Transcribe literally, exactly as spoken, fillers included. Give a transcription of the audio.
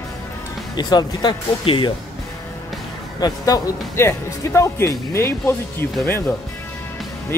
Esse lado aqui tá ok, ó. Não, aqui tá, é, esse aqui tá ok, meio positivo, tá vendo? Ó?